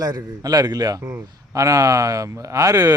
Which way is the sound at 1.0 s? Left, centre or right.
Right.